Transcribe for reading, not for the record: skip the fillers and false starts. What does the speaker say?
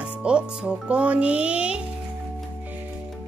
お、そこに。